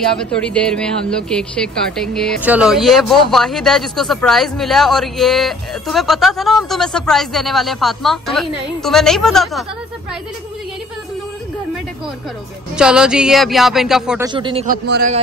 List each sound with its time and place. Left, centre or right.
0.0 s speech: centre
12.7 s speech: centre
14.2 s speech: centre
14.7 s a man's voice: right